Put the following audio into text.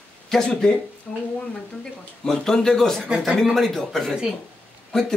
¿Qué hace usted? Un montón de cosas. Montón de cosas, con esta misma manito. Perfecto. Sí. Cuénteme.